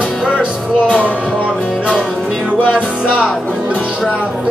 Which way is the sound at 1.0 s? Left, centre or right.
Left.